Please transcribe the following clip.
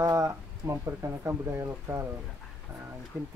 Memperkenalkan budaya lokal. Nah, mungkin.